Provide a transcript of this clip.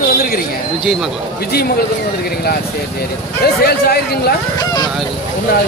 வந்திருக்கிறீங்க? விஜயமங்கலம். விஜயமங்கலத்துலேருந்து வந்திருக்கிறீங்களா? சரி சரி. ஏதோ சேல்ஸ் ஆயிருக்குங்களா? ஒன்றும்.